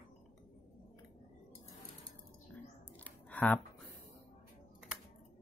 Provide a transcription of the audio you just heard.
Half.